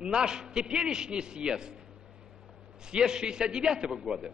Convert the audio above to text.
Наш теперешний съезд, съезд 69-го года.